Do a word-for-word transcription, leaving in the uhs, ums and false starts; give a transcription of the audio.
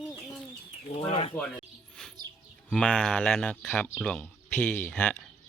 มาแล้วนะครับหลวงพี่ฮะ